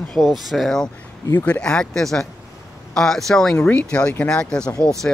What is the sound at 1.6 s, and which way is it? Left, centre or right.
Speech, centre.